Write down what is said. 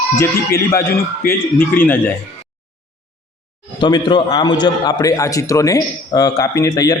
જેથી પેલી બાજુનું પેજ નીકળી ન જાય. તો મિત્રો, આ મુજબ આપણે આ ચિત્રોને કાપીને તૈયાર.